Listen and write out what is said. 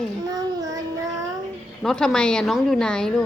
น้องน้อง น้องทำไมอะน้องอยู่ไหนลูก